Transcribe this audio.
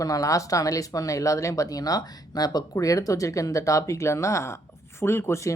இப்போ நான் லாஸ்ட்டாக அனலைஸ் பண்ண எல்லாத்துலேயும் பார்த்தீங்கன்னா, நான் இப்போ எடுத்து வச்சிருக்க இந்த டாப்பிக்கில் தான் ஃபுல் கொஸ்டின்.